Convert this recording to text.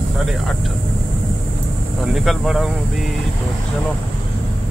8:30, तो निकल पड़ा हूँ अभी। तो चलो।